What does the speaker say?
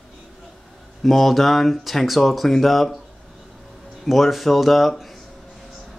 I'm all done, tank's all cleaned up, water filled up.